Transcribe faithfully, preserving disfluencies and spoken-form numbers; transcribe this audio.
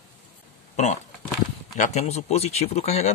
Pronto. Já temos o positivo do carregador.